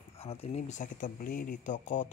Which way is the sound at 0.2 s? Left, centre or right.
Left.